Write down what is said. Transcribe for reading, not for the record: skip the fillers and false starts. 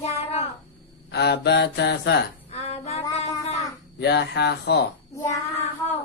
Jaro. Abatasa. Abatasa. Yahaho. Yahaho.